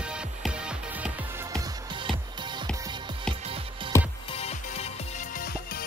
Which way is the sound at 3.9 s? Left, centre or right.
Centre.